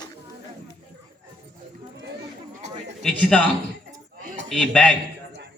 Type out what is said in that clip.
ఇచ్చిత ఈ బ్యాగ్.